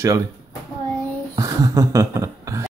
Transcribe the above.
Jeli?